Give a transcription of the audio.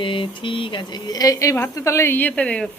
ঠিক আছে। এই ভাতটা তাহলে ইয়েতে।